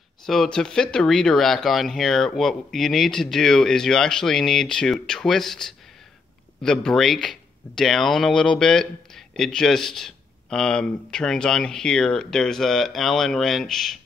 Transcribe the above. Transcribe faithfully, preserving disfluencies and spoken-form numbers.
So to fit the Reader rack on here, what you need to do is you actually need to twist the brake down a little bit. It just um, turns on here. There's a Allen wrench.